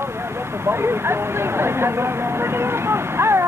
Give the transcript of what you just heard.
All right.